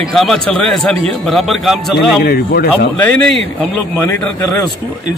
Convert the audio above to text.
काम चल रहे हैं, ऐसा नहीं है, बराबर काम चल रहा है। हम नहीं, हम लोग मॉनिटर कर रहे हैं उसको।